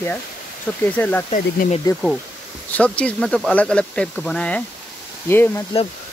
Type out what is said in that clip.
यार। तो कैसे लगता है देखने में, देखो सब चीज़ मतलब अलग अलग टाइप का बना है ये, मतलब।